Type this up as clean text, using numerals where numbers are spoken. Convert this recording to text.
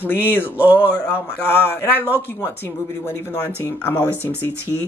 Please, Lord. Oh my God. And I low-key want Team Ruby to win, even though I'm always Team CT.